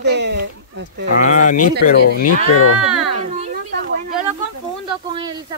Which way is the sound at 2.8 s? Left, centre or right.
Centre.